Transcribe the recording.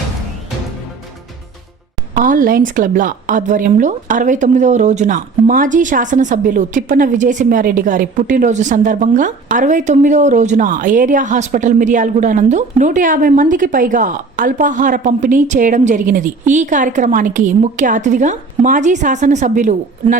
All Lions క్లబ్ల ఆధ్వర్యంలో 69వ రోజున మాజీ శాసనసభ్యులు తిప్పన విజయసింహారెడ్డి గారి పుట్టినరోజు సందర్భంగా 69వ రోజున ఏరియా హాస్పిటల్ మిర్యాలగూడ నందు 150 మందికి పైగా అల్పాహార పంపిణీ చేయడం జరిగినది. ఈ కార్యక్రమానికి ముఖ్య అతిథిగా మాజీ శాసనసభ్యులు.